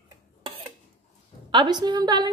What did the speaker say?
अब इसमें हम डालेंगे।